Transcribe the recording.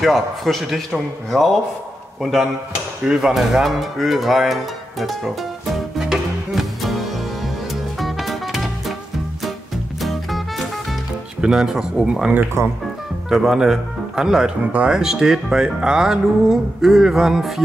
Ja, frische Dichtung rauf und dann Ölwanne ran, Öl rein, let's go. Ich bin einfach oben angekommen. Da war eine Anleitung bei. Steht bei Alu Ölwannen.